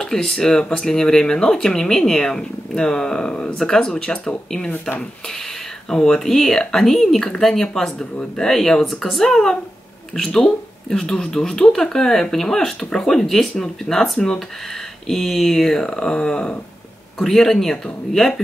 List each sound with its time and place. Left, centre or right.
0.0 s speech: centre
5.9 s speech: centre
17.2 s speech: centre